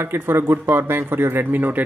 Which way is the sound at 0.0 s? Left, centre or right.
Right.